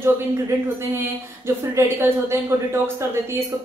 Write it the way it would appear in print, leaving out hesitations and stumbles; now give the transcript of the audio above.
जो भी इंग्रेडिएंट होते हैं, जो फ्री रेडिकल्स होते हैं, इनको डिटॉक्स कर देती है, इसको।